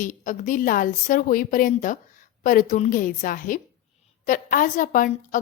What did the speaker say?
अगदी लालसर होईपर्यंत परतून घ्यायचं आहे. तर आज आपण